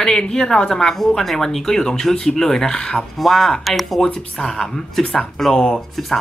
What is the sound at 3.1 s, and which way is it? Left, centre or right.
Speech, centre.